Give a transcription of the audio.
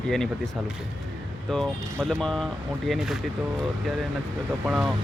ટીઆઈની ભરતી ચાલુ છે. તો મતલબમાં હું ટીઆઈની ભરતી તો અત્યારે નથી કરતો, પણ.